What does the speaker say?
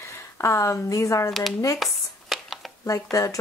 These are the NYX, like the